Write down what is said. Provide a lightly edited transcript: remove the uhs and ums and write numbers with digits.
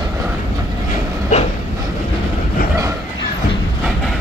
(no speech)